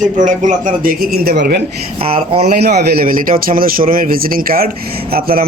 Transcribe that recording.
এই প্রোডাক্টগুলো আপনারা দেখে কিনতে পারবেন, আর অনলাইনেও অ্যাভেলেবেল। এটা হচ্ছে আমাদের শোরুমের ভিজিটিং কার্ড, আপনারা।